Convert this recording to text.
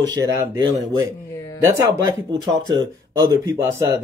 Bullshit I'm dealing with. Yeah. That's how black people talk to other people outside of